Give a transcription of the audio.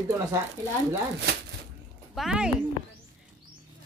Dito na sa Ilan? Ilan? Bye.